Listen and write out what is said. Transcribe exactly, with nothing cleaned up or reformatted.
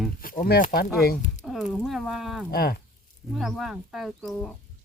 โอ้แม่ฝันเอง เออเมื่อว่าง อ่า เมื่อว่างไปก็